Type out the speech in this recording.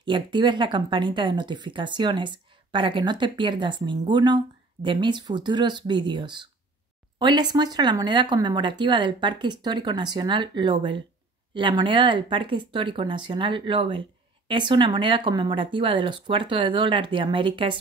Y actives la campanita de notificaciones para que no te pierdas ninguno de mis futuros vídeos. Hoy les muestro la moneda conmemorativa del Parque Histórico Nacional Lobel. La moneda del Parque Histórico Nacional Lobel es una moneda conmemorativa de los cuartos de dólar de América.